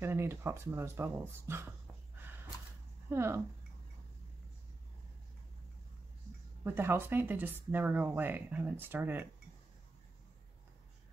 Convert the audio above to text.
Gonna need to pop some of those bubbles. Yeah. With the house paint, they just never go away. I haven't started.